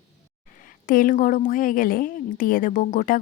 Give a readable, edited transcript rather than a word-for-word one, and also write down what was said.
তেল গরম হয়ে গেলে দিয়ে দেবো গোটা।